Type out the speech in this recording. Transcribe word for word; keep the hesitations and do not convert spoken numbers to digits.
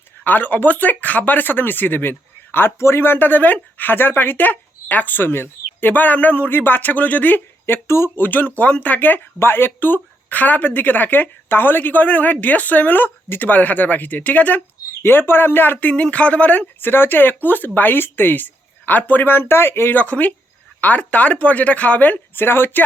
আর অবশ্যই খাবারের সাথে মিশিয়ে দেবেন। আর পরিমাণটা দেবেন হাজার পাখিতে একশো এমএল। এবার আপনার মুরগির বাচ্চাগুলো যদি একটু ওজন কম থাকে বা একটু খারাপের দিকে থাকে, তাহলে কি করবেন, ওখানে দেড়শো এমএলও দিতে পারেন হাজার পাখিতে, ঠিক আছে। এরপর আপনি আর তিন দিন খাওয়াতে পারেন, সেটা হচ্ছে একুশ, বাইশ, তেইশ। আর পরিমাণটা এইরকমই। আর তারপর যেটা খাওয়াবেন সেটা হচ্ছে।